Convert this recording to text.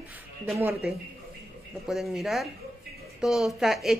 De muerte. Lo pueden mirar. Todo está hecho.